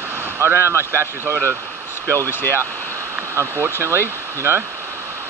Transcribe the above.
I don't have much battery, so I've got to spell this out, unfortunately, you know.